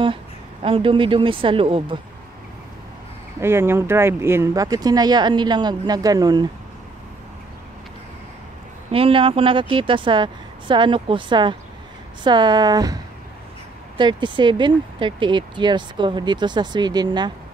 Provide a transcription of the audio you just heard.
Ang dumi-dumi sa loob. Ayan yung drive-in. Bakit hinayaan nila na ganun? Ngayon lang ako nakakita sa ano ko sa 37, 38 years ko dito sa Sweden na.